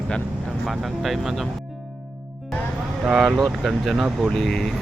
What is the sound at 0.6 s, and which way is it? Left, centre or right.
Speech, centre.